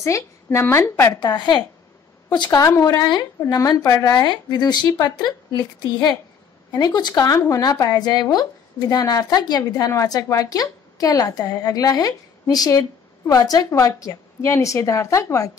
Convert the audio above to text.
से नमन पढ़ता है। कुछ काम हो रहा है और नमन पढ़ रहा है। विदुषी पत्र लिखती है, यानी कुछ काम होना पाया जाए वो विधानार्थक या विधानवाचक वाक्य कहलाता है। अगला है निषेधवाचक वाक्य या निषेधार्थक वाक्य।